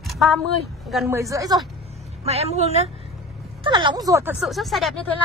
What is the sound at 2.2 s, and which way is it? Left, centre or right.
A woman's voice, right.